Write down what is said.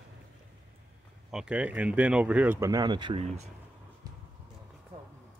Okay, and then over here is banana trees.